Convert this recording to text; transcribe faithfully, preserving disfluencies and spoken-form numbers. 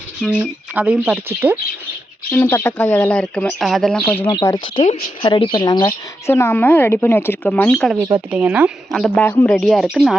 அதையும் பறிச்சுட்டு இன்னும் தட்டைக்காய் அதெல்லாம் இருக்குது, அதெல்லாம் கொஞ்சமாக பறிச்சுட்டு ரெடி பண்ணலாங்க. ஸோ நாம் ரெடி பண்ணி வச்சுருக்க மண் கலவை பார்த்துட்டிங்கன்னா அந்த பேகும் ரெடியாக இருக்குது.